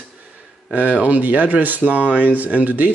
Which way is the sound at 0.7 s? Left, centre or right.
Right.